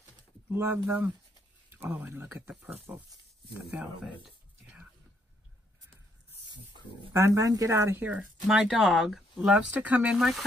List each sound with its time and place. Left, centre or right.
0.5 s speech: right
1.7 s a sound: right
2.0 s speech: right
7.1 s speech: right
8.5 s speech: centre
10.1 s speech: centre